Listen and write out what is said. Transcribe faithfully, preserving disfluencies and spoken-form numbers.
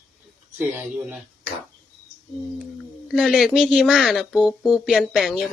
เสียอยู่นะ ครับ อืม แล้วเลขมีที่มาน่ะ ปูปูเปลี่ยนแปลงอยู่